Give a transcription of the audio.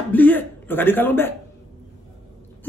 Bliye, lè w gade kalanbè.